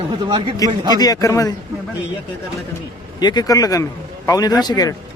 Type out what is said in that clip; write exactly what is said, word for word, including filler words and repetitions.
किती किती एकरमध्ये? एक एकरला कमी. एक एकरला कमी, पावणे दोनशे कॅरेट.